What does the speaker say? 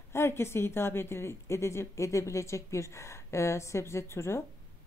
Herkese hitap edebilecek bir sebze türü.